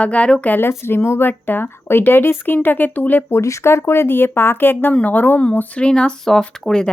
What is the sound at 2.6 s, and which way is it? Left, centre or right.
Speech, left.